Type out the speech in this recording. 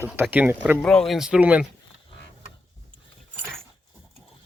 Тут так і не прибрав інструмент.